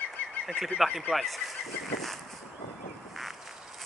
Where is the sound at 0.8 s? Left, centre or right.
Centre.